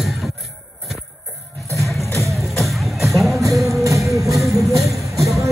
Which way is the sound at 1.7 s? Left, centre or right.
Centre.